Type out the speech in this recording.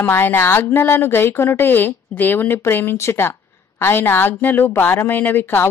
ఆయన ఆజ్ఞలను గైకొనుటయే దేవుణ్ణి ప్రేమించుట. ఆయన ఆజ్ఞలు భారమైనవి కావు.